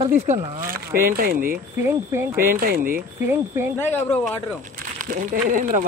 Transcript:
తీసుకున్నా. పెయింట్ అయింది. Paint paint paint అయింది. Paint paint bro water. Paint అయిందిరా.